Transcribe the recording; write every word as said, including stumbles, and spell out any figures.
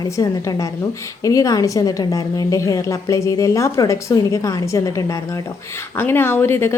കാണിച്ചു തന്നിട്ടുണ്ടായിരുന്നു. എനിക്ക് കാണിച്ചു തന്നിട്ടുണ്ടായിരുന്നു. എന്റെ ഹെയറിൽ അപ്ലൈ ചെയ്ത എല്ലാ പ്രൊഡക്ട്സും എനിക്ക് കാണിച്ചു തന്നിട്ടുണ്ടായിരുന്നു കേട്ടോ. അങ്ങനെ ആ ഒരു ഇതൊക്കെ.